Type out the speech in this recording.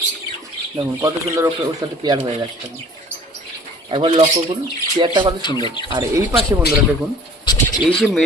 দেখুন কত সুন্দর ওর সাথে পেয়ার হয়ে গেছে। দেখুন একবার লক্ষ্য করুন পেয়ারটা কত সুন্দর। আর এই পাশে বন্ধুরা দেখুন, এই যে।